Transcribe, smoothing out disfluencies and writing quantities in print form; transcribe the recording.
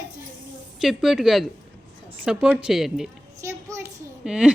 చెప్పేటి కాదు, సపోర్ట్ చేయండి.